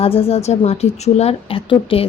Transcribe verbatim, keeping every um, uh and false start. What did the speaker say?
তাজা তাজা মাটির চুলার এত টেস্ট।